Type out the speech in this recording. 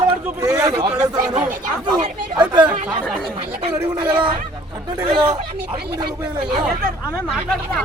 Case కడతాను. అయితే ready ఉన్నా కదా, కట్టండి కదా, ఆర్గ్యుమెంట్ ఉపయోగం లేదు కదా. ఆమె మాట్లాడుతా.